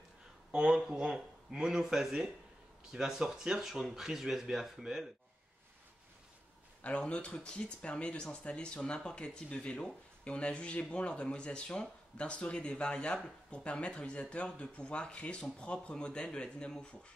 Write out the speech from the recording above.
En un courant monophasé qui va sortir sur une prise USB à femelle. Alors notre kit permet de s'installer sur n'importe quel type de vélo et on a jugé bon lors de la modélisation d'instaurer des variables pour permettre à l'utilisateur de pouvoir créer son propre modèle de la dynamo fourche.